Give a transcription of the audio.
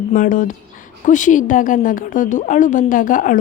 ಮಾಡೋದು, ಖುಷಿ ಇದ್ದಾಗ ನಗಾಡೋದು, ಅಳು ಬಂದಾಗ ಅಳೋದು.